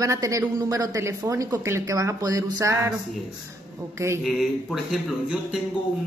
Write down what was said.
Van a tener un número telefónico que van a poder usar. Así es. Ok. Por ejemplo, yo tengo un